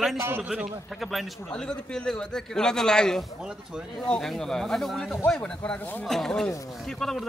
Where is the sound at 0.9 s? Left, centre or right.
Centre.